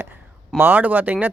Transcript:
மாடு பார்த்தீங்கன்னா.